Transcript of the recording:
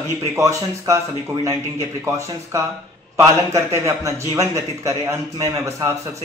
सभी प्रिकॉशंस का, सभी कोविड-19 के प्रिकॉशंस का पालन करते हुए अपना जीवन व्यतीत करें। अंत में मैं बस आप सबसे